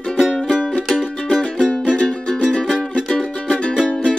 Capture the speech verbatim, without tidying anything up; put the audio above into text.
(no speech)